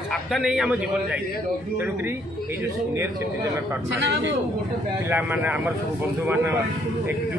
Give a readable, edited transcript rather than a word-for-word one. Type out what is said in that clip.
ସାବଧାନ ହେଇ ଆମ ଜୀବନ ଯାଇଛି। ତେଣୁକରି ଏଇ ଯେଉଁ senior citizen corner, ପିଲାମାନେ, ଆମର ସବୁ ବନ୍ଧୁମାନେ ଏକଜୁଟ।